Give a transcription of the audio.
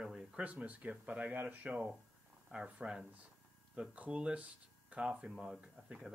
A Christmas gift, but I gotta show our friends the coolest coffee mug I think I've